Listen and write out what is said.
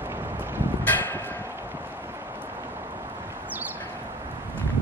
(no speech)